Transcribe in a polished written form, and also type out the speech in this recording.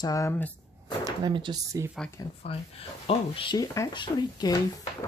Let me just see if I can find. Oh, she actually gave.